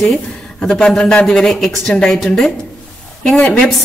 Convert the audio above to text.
അത് 12-ാം തീയതി വരെ എക്സ്റ്റെൻഡ് ആയിട്ടുണ്ട്. എങ്ങനെ?